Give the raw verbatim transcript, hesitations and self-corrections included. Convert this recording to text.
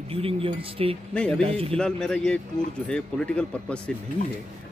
During your stay? नहीं, अभी फ़िलहाल मेरा ये टूर जो है पॉलिटिकल पर्पज़ से नहीं है।